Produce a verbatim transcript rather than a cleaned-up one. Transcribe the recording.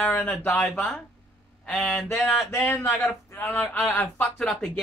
And a diver. And then I, then I got a, I, I fucked it up again.